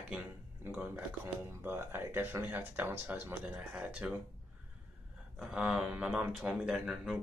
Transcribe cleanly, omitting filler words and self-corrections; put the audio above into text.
And going back home, but I definitely have to downsize more than I had to. My mom told me that in her new